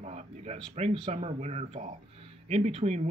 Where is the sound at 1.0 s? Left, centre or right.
Right.